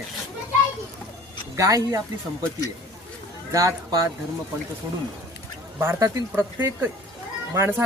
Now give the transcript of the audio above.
गाय ही आपली संपत्ती आहे. जात पात धर्म पंथ सोडून भारतातील प्रत्येक माणसाला.